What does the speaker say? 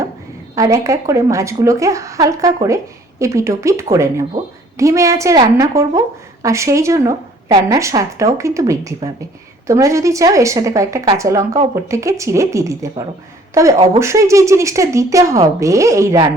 আর এক এক করে মাছগুলোকে হালকা করে এপিট ওপিট করে নেব। ধিমে আঁচে রান্না করব, আর সেই জন্য রান্নার স্বাদটাও কিন্তু বৃদ্ধি পাবে। তোমরা যদি চাও এর সাথে কয়েকটা কাঁচা লঙ্কা ওপর থেকে চিড়ে দিয়ে দিতে পারো। তবে অবশ্যই যে জিনিসটা দিতে হবে এই রান্না।